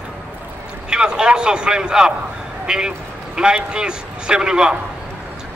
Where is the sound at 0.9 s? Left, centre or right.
Centre.